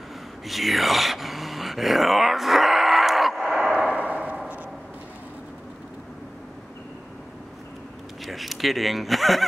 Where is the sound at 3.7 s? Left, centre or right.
Centre.